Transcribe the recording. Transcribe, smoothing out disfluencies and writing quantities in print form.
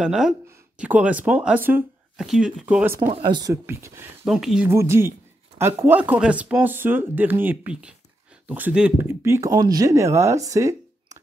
Canal qui correspond à ce pic. Donc il vous dit à quoi correspond ce dernier pic. Donc ce dernier pic, en général, c'est